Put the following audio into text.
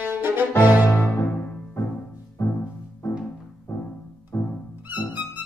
(no speech)